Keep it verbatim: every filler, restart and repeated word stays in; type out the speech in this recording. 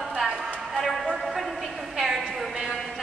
The fact that her work couldn't be compared to her male.